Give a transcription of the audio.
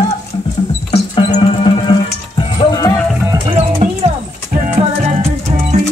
Roadmaps, we don't need them. Just follow that.